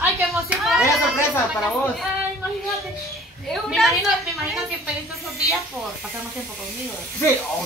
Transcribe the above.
Ay, qué emoción. Era sorpresa para vos. Ay, imagínate. Me imagino que pediste esos días por pasar más tiempo conmigo. Sí.